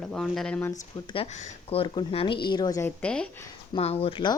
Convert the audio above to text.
బాగుండాలని మనస్ఫూర్తిగా కోరుకుంటున్నాను. ఈరోజు అయితే మా ఊర్లో.